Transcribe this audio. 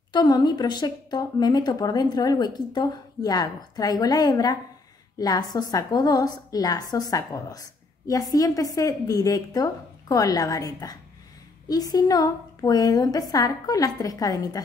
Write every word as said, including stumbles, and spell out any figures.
Tomo mi proyecto, me meto por dentro del huequito y hago, traigo la hebra, lazo, saco dos, lazo, saco dos. Y así empecé directo con la vareta. Y si no, puedo empezar con las tres cadenitas.